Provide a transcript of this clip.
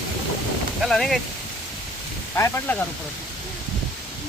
चला, नाही काय पाय पडला का परत?